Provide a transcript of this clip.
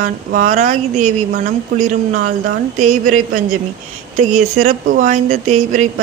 வாராகி தேவி மனம் குளிரும் நாள்தான் தேய்பிறை பஞ்சமி. இத்தகைய சிறப்பு வாய்ந்த தேய்பிறை.